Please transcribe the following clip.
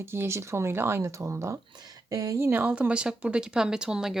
Yeşil tonuyla aynı tonda. Yine altın başak buradaki pembe tonuna göre.